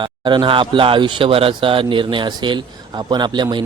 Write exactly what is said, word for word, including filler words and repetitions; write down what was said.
कारण हा आपला आयुष्यभराचा निर्णय असेल. आपण आपल्या महिन्या.